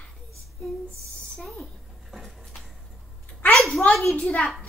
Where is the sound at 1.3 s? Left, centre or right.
Centre.